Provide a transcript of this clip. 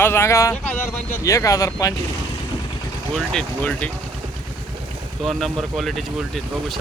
हा सांगा. 1005. 1005. गोल्टीत गोल्टी, 2 नंबर क्वालिटीची गोल्टीत बघू शकता.